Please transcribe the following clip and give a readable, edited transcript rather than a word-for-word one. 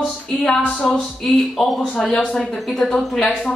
Ή ASOS ή όπως αλλιώς θέλετε πείτε το, τουλάχιστον.